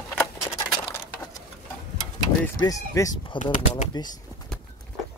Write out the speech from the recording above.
Best, best, best, father nala best.